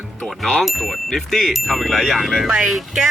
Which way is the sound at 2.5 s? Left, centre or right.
Centre.